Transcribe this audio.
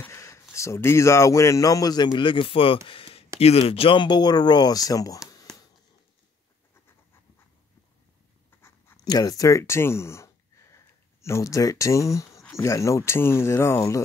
So these are our winning numbers, and we're looking for either the jumbo or the raw symbol. Got a 13. No 13. We got no teens at all. Look.